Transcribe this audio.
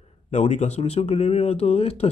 La única solución que le veo a todo esto es